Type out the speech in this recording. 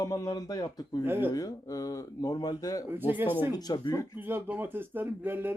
Zamanlarında yaptık bu videoyu. Normalde Önce geçsin, bostan oldukça büyük. Çok güzel domateslerin, biberlerin.